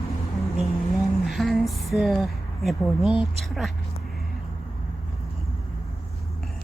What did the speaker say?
여기는 한스 에보니 철화.